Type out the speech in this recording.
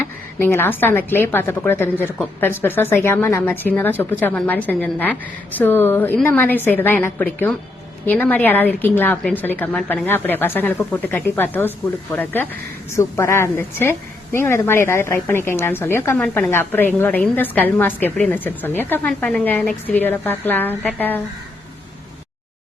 நீங்கள் லாஸ்ட்டாக அந்த கிளே பார்த்தப்ப கூட தெரிஞ்சிருக்கும், பெருசு பெருசாக செய்யாமல் நம்ம சின்னதாக சொப்பு சாமான் மாதிரி செஞ்சிருந்தேன். ஸோ இந்த மாதிரி செய்கிறது தான் எனக்கு பிடிக்கும். என்ன மாதிரி யாராவது இருக்கீங்களா அப்படின்னு சொல்லி கமெண்ட் பண்ணுங்க. அப்புறம் பசங்களுக்கும் போட்டு கட்டி பார்த்தோம், ஸ்கூலுக்கு போறதுக்கு சூப்பராக இருந்துச்சு. நீங்களும் இது மாதிரி ஏதாவது ட்ரை பண்ணிருக்கீங்களான்னு சொல்லி கமெண்ட் பண்ணுங்க. அப்புறம் எங்களோட இந்த ஸ்கல் மாஸ்க் எப்படி இருந்துச்சுன்னு சொல்லி கமெண்ட் பண்ணுங்க. நெக்ஸ்ட் வீடியோவில் பார்க்கலாம். டாட்டா.